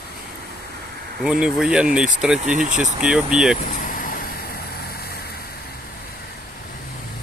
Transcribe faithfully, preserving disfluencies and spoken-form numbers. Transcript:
Вони воєнний стратегічний об'єкт.